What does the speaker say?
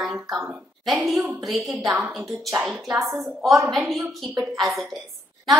Come in? When do you break it down into child classes or when do you keep it as it is? Now,